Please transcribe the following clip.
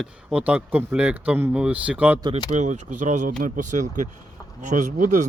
Отак комплектом, секатор і пилочку зразу одною посилкою. Щось буде з